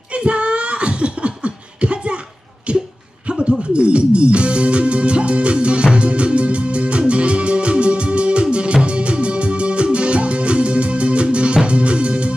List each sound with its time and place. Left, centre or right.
0.1 s beatboxing: right
2.7 s a sound: right
3.7 s music: right